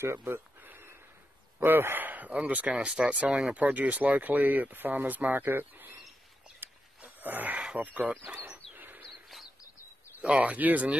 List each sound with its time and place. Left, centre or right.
0.0 s speech: right
0.6 s a sound: right
1.6 s speech: right
2.0 s a sound: right
2.4 s speech: right
6.6 s wild animals: right
7.2 s speech: right
7.5 s speech: right
8.7 s bird: right
10.2 s speech: right